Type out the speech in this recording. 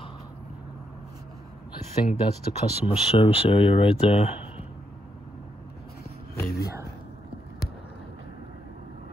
I think that's the customer service area right there. Maybe.